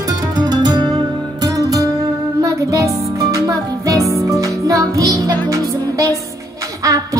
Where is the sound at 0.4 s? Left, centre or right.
Right.